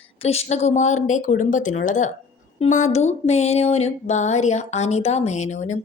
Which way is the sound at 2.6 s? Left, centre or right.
Left.